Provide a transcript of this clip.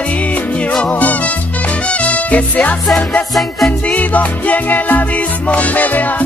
Cariño, que se hace el desentendido y en el abismo me ve.